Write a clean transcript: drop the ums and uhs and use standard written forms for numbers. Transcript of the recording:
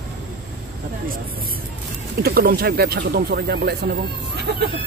ទឹកកដុំឆៃកែបឆាកដុំសុរិយាបលែសិនបង។